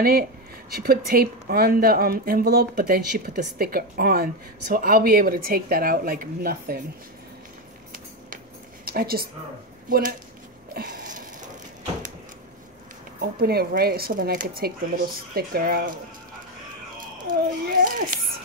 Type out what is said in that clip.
It. She put tape on the envelope, but then she put the sticker on. So I'll be able to take that out like nothing. I just want to open it right so then I could take the little sticker out. Oh, yes.